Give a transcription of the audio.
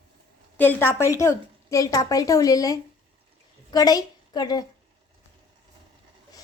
तेल तापायला ठेवलेलं आहे. कढई.